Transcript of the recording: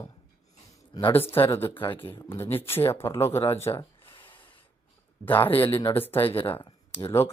ನಡೆಸ್ತಾ ಇರೋದಕ್ಕಾಗಿ, ಒಂದು ನಿಶ್ಚಯ ಪರಲೋಕ ರಾಜ್ಯ ದಾರಿಯಲ್ಲಿ ನಡೆಸ್ತಾ ಇದ್ದೀರಾ. ಈ ಲೋಕ.